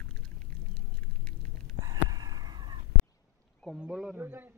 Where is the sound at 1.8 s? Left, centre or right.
Right.